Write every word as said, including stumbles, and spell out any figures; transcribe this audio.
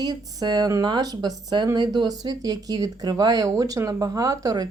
Це наш безцінний досвід, який відкриває очі на багато речей.